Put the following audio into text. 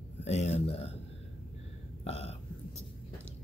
And